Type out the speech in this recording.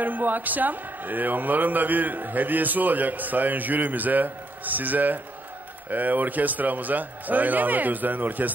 Bu akşam. Onların da bir hediyesi olacak sayın jürimize, size, orkestramıza, Sayın Ahmet Öyle mi? Özden'in orkestrası.